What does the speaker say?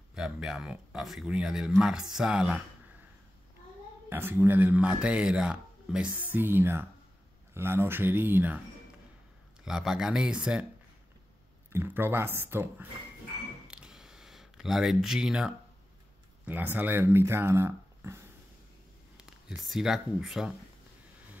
Poi abbiamo la figurina del Marsala, la figurina del Matera, Messina, la Nocerina, la Paganese, il Provasto, la Regina, la Salernitana, il Siracusa.